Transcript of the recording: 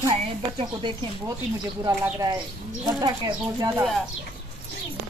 बच्चों को देखें, बहुत ही मुझे बुरा लग रहा है, बतख है बहुत ज्यादा।